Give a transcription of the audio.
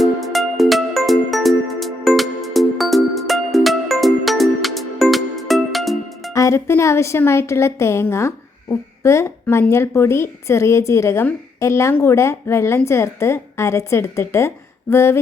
അരപ്പിനാവശ്യമായിട്ടുള്ള തേങ്ങ, ഉപ്പ്, മഞ്ഞൾപ്പൊടി, ചെറിയ ജീരകം എല്ലാം കൂടെ വെള്ളം ചേർത്ത് അരച്ചെടുത്തിട്ട്.